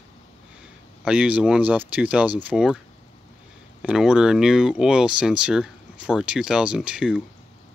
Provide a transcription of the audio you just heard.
I use the ones off 2004 and order a new oil sensor for a 2002.